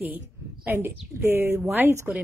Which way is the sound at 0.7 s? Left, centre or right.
Right.